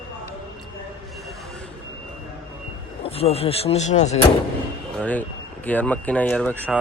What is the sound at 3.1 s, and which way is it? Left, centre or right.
Speech, centre.